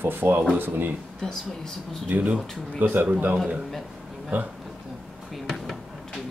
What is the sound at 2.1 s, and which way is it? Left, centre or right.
Speech, right.